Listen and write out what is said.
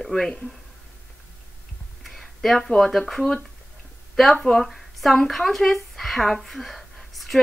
Therefore, some countries have